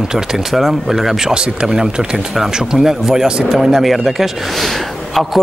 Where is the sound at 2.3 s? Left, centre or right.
Centre.